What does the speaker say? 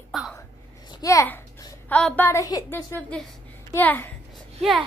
Oh, yeah. I'm about to hit this with this. Yeah.